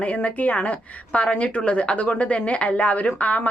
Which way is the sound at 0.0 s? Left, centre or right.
Left.